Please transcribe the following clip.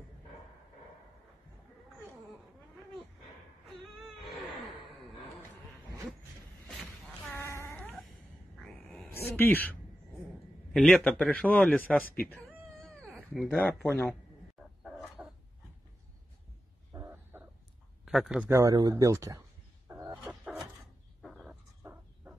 Спишь. Лето пришло, лиса спит. Да, понял. Как разговаривают белки?